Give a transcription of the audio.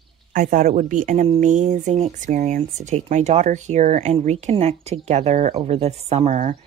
I thought it would be an amazing experience to take my daughter here and reconnect together over the summer.